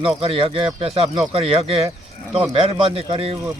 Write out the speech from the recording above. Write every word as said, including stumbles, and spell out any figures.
ન કરી શકે, પેશાબ ન કરી શકે, તો મહેરબાની કરી.